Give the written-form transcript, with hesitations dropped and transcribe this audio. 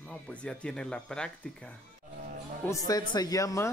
No, pues ya tiene la práctica. ¿Usted se llama?